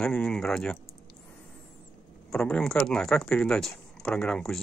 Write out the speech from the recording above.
На Ленинграде. Проблемка одна. Как передать программку?